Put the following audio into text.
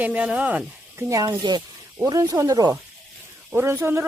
되면은 그냥 이제 오른손으로.